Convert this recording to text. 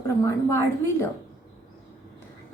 प्रमाण वाढविलं.